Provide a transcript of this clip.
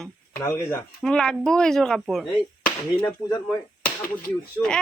নালগে যা। মোক লাগব এইযোৰ কাপোৰ। এই সেইদিনা পূজাত মই কাপোৰ দি উঠছো।